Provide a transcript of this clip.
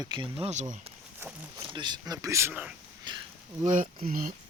Яка назва? Десь написано. Але на